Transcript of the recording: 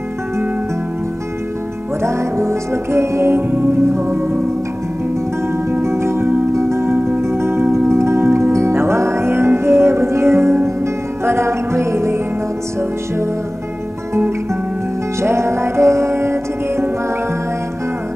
What I was looking for. Now I am here with you, but I'm really not so sure. Shall I dare to give my heart?